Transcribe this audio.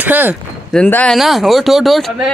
जिंदा है ना, उठ उठ उठ।